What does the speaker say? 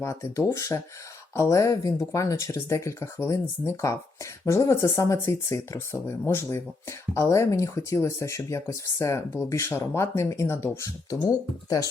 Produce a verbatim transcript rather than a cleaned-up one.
Довше, але він буквально через декілька хвилин зникав. Можливо, це саме цей цитрусовий, можливо. Але мені хотілося, щоб якось все було більш ароматним і надовше. Тому теж.